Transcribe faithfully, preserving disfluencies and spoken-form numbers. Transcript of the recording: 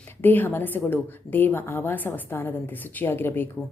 ದೇಹ ಮನಸ್ಸುಗಳು ದೇವ ಆವಾಸಸ್ಥಾನದಂತೆ ಶುಚಿಯಾಗಿರಬೇಕು.